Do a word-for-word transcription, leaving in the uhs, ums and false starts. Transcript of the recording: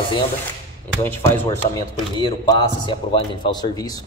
Fazenda. Então a gente faz o orçamento primeiro, passa, se aprovar, a gente faz o serviço.